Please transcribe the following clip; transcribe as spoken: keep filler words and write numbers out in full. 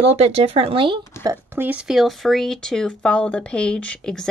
Little bit differently, but please feel free to follow the page exactly.